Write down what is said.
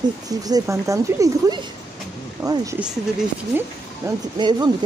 Vous avez pas entendu les grues? Ouais, j'essaie de les filmer. Mais elles vont de